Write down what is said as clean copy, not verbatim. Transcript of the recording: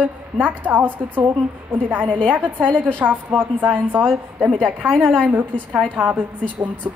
Nackt ausgezogen und in eine leere Zelle geschafft worden sein soll, damit er keinerlei Möglichkeit habe, sich umzukehren.